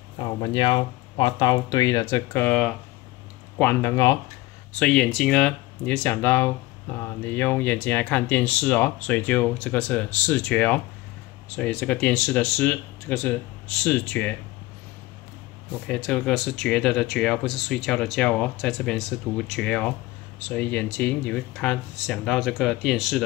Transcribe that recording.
啊，我们要画到对的这个官能哦。所以眼睛呢，你就想到啊，你用眼睛来看电视哦，所以就这个是视觉哦。所以这个电视的视，这个是视觉。OK，这个是觉得的觉哦，不是睡觉的觉哦，在这边是读觉哦。所以眼睛你会看想到这个电视的。